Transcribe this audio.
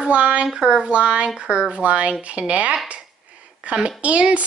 Line, curve line, curve line, connect. Come in.